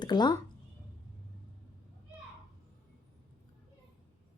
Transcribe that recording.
சேர்த்துக்கலாம்.